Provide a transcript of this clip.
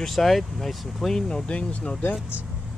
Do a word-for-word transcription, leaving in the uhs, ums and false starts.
Side, nice and clean, no dings, no dents.